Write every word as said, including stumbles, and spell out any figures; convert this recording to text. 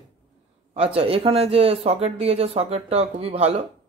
আচ্ছা, এখানে যে সকেট দিয়েছে সকেটটা খুবই ভালো।